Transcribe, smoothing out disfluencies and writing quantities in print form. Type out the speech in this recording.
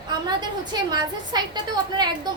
আমাদের হচ্ছে মাঝের সাইডটাতেও আপনারা একদম।